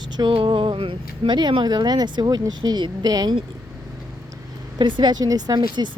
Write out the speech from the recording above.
Що Марія Магдалена сьогоднішній день присвячений саме цій.